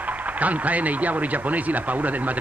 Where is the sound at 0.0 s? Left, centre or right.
Right.